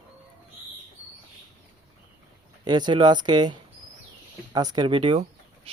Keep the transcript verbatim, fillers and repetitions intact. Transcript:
এ ছিল আজকে আজকের ভিডিও।